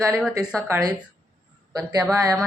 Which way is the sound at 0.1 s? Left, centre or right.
Centre.